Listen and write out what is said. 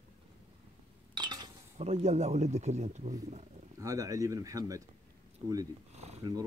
الرجال ذا ولدك اللي انت تقول. هذا علي بن محمد ولدي في المرور.